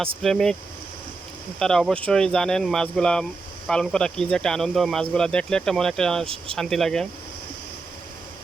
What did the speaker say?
মাছ প্রেমিক তারা অবশ্যই জানেন মাছগুলা পালন করা কী যে একটা আনন্দ। মাছগুলা দেখলে একটা মনে একটা শান্তি লাগে।